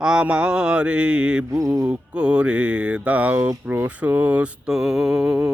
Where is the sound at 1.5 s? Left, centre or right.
Right.